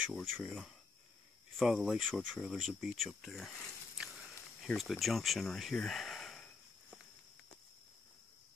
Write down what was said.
Shore Trail. If you follow the Lakeshore Trail, there's a beach up there. Here's the junction right here.